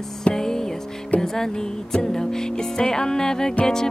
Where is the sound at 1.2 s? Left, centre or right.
Centre.